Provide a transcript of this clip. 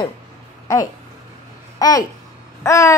Hey. Hey. Hey.